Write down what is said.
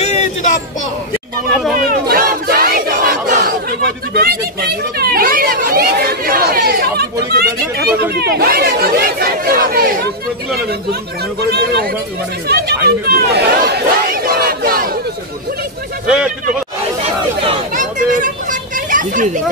যদি মনে করেন যে মানে আইন বিরুদ্ধ।